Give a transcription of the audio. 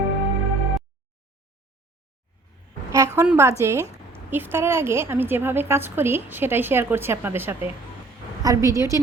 এখন বাজে ইফতারের আগে আমি যেভাবে কাজ করি সেটাই শেয়ার করছি আপনাদের সাথে। আর ভিডিওটি।